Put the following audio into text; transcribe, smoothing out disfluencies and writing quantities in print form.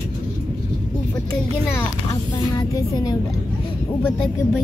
वो पत्थर के ना अपन हाथे से नहीं उठा, वो पत्थर के।